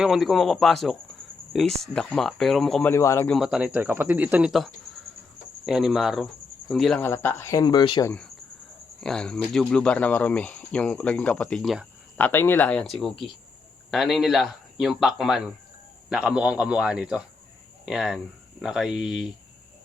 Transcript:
Kung hindi ko mapapasok is dakma. Pero mukhang maliwanag yung mata nito eh. Kapatid ito nito. Ayan ni Maro. Hindi lang halata. Hen version. Yan, medyo blue bar na marumi. Yung naging kapatid niya. Tatay nila, ayan si Cookie. Nanay nila, yung Pacman. Nakamukhang kamukha nito. Yan, nakay.